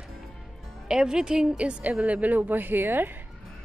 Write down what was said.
Everything is available over here.